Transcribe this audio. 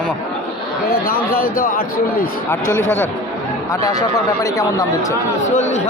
এটা দাম চাই তো 48। 48,000। হাটে আসার পর ব্যাপারী কেমন দাম দিচ্ছে? 40।